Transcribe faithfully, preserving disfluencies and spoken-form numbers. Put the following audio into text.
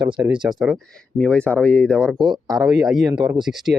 Service చేస్తారు. మీ వయసు అరవై ఐదు వరకు, అరవై అయ్యేంత వరకు, సిక్స్టీ.